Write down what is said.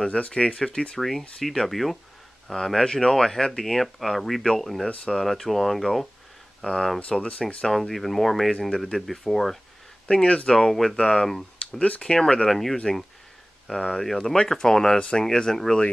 Is SK53CW. As you know, I had the amp rebuilt in this not too long ago, so this thing sounds even more amazing than it did before. Thing is, though, with this camera that I'm using, you know, the microphone on this thing isn't really